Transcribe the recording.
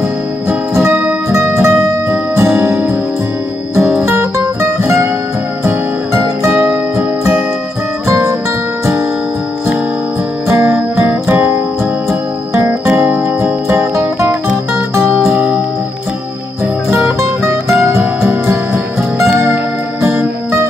(no speech)